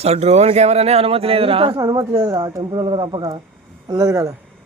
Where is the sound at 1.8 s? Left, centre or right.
Right.